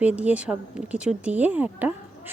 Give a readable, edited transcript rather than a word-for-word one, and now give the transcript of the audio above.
দিয়ে সব কিছু দিয়ে একটা।